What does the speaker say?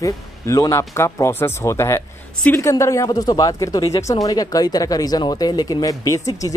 फिर लोन आपका प्रोसेस होता है। सिविल के अंदर यहाँ पर दोस्तों बात करें तो रिजेक्शन होने का कई तरह का रीजन होते हैं, लेकिन मैं बेसिक चीजें।